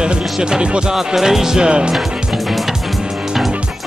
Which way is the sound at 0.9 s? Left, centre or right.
Centre.